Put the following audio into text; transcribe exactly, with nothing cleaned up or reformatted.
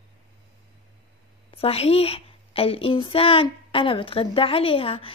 صحيح، الإنسان، أنا بتغذى عليها.